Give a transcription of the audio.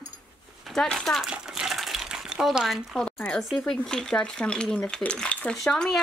Dutch, stop. Hold on, hold on. All right, let's see if we can keep Dutch from eating the food. So show me.